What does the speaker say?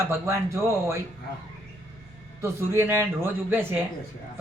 ભગવાન જોવો હોય તો સૂર્યનારાયણ રોજ ઉગે છે. ઉગે છે, હા.